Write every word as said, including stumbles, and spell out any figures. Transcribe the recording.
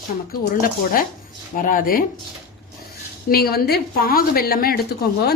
நமக்கு உருண்டை போட வராது. நீங்கள் வந்து பாகு வெல்லமே எடுத்துக்கோங்க.